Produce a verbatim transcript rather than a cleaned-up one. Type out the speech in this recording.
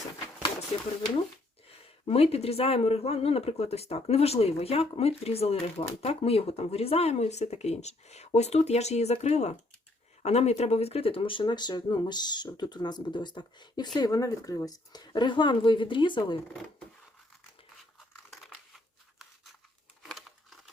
Зараз я переверну. Ми підрізаємо реглан, ну, наприклад, ось так. Неважливо, як ми підрізали реглан, так? Ми його там вирізаємо і все таке інше. Ось тут я ж її закрила, а нам її треба відкрити, тому що інакше, ну, ми ж тут у нас буде ось так. І все, і вона відкрилась. Реглан ви відрізали.